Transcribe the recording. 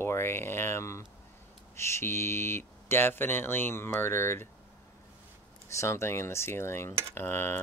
4 a.m. She definitely murdered something in the ceiling.